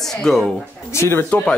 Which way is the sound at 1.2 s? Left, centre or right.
Centre.